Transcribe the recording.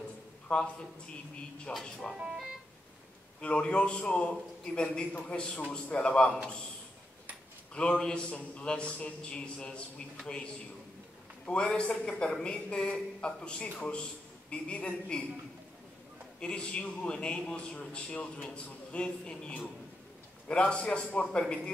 Prophet T.B. Joshua. Glorioso y bendito Jesús, te alabamos. Glorious and blessed Jesus, we praise you. Tú eres el que permite a tus hijos vivir en ti. It is you who enables your children to live in you. Gracias por permitir.